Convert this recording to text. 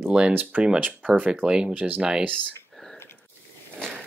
lens pretty much perfectly, which is nice.